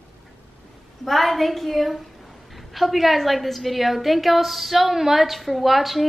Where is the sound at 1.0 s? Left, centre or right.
Centre.